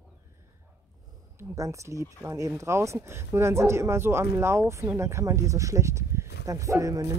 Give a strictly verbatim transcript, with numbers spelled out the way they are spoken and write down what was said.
Ganz lieb, die waren eben draußen. Nur dann sind die immer so am Laufen und dann kann man die so schlecht dann filmen.